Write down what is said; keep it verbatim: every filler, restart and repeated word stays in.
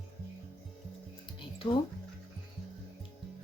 I tu.